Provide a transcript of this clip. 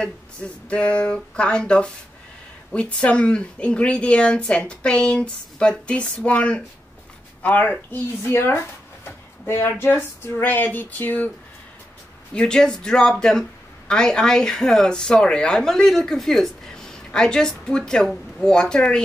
The kind of with some ingredients and paints, but this one are easier. They are just ready to, you just drop them. I sorry, I'm a little confused. I just put the water.